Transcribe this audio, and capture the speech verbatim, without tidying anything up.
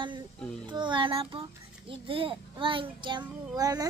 പോവാണ്. അപ്പൊ ഇത് വാങ്ങിക്കാൻ പോവാണ്.